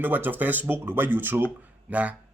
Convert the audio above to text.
ไม่ว่าจะ Facebook หรือว่า YouTube นะ